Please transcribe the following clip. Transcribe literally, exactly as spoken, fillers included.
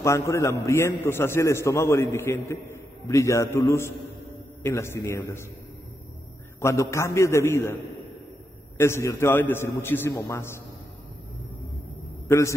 Pan con el hambriento, sacia el estómago del indigente, brillará tu luz en las tinieblas. Cuando cambies de vida, el Señor te va a bendecir muchísimo más. Pero el